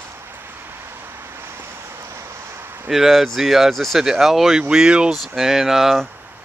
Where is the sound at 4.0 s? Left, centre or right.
Centre.